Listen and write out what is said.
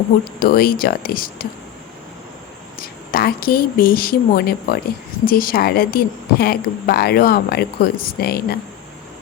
মুহূর্তই যথেষ্ট। তাকেই বেশি মনে পড়ে যে সারাদিন একবারও আমার খোঁজ নেয় না।